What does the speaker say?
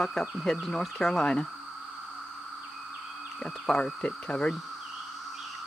Up and head to North Carolina. Got the fire pit covered.